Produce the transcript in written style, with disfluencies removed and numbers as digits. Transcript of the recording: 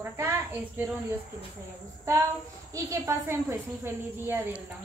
Por acá, espero en Dios que les haya gustado y que pasen pues un feliz día de la